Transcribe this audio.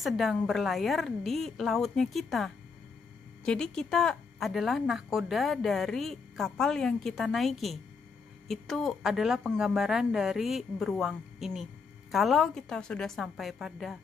Sedang berlayar di lautnya kita. Jadi kita adalah nahkoda dari kapal yang kita naiki. Itu adalah penggambaran dari beruang ini. Kalau kita sudah sampai pada